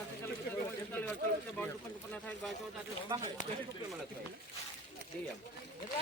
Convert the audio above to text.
40, 50, 52, 54, 55, 60, 62 રૂપિયામાં લખાય.